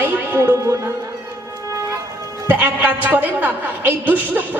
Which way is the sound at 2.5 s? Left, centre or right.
Right.